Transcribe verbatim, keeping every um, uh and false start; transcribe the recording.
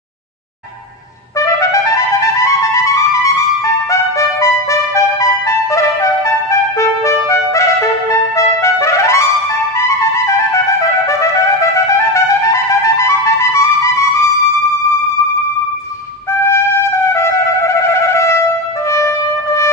(no speech)